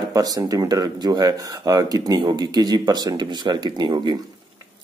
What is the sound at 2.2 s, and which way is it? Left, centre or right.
Speech, right.